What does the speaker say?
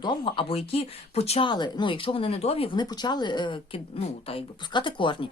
Довго, або які почали, ну, якщо вони не довгі, вони почали ну, та якби пускати корні.